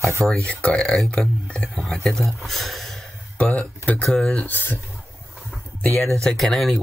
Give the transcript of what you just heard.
I've already got it open, I did that. But because the editor can only